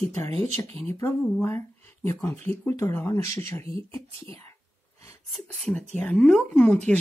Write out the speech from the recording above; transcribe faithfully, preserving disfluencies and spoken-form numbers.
Të re që keni provuar, një konflikt kulturor në shoqëri e tjerë. Si mësime tjera, nuk mund t'i.